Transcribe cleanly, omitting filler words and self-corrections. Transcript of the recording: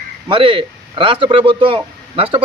మరి రాష్ట్ర ప్రభుత్వం.